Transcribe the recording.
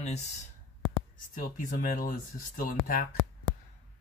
Is still piece of metal is still intact.